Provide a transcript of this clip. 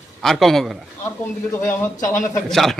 আর কম হবে না? আর কম দিলে তো ভাই আমার চালানো থাকবে না। চালানো।